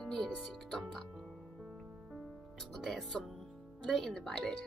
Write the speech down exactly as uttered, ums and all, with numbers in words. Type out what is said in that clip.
Nyresykdom, da. Og det som det innebærer.